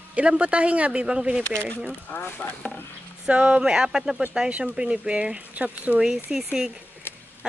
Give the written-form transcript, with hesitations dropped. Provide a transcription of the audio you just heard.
Ilang putahe nga, Bibang, pinipare nyo? Apat. So, may apat na putahe siyang pinipare. Chop suey, sisig,